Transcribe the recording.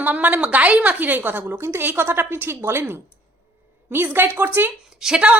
মানে গায়েই মাখি না এই কথাগুলো, কিন্তু এই কথাটা আপনি ঠিক বলেননি। মিসগাইড করছি সেটাও।